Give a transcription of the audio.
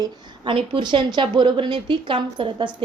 आणि पुरुषांच्या बरोबरीने ती काम करत असते.